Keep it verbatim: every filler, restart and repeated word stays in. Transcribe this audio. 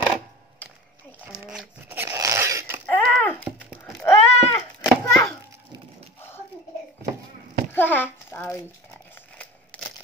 I can't. Ah! Ah! Ah! Sorry, guys.